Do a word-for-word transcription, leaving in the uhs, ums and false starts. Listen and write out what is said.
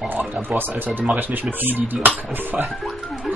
Oh, der Boss, Alter, den mache ich nicht mit Didi, die auf keinen Fall.